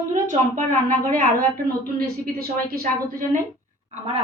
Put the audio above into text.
বন্ধুরা, চম্পার রান্নাঘরে আরও একটা নতুন রেসিপিতে সবাইকে স্বাগত জানাই। আমার।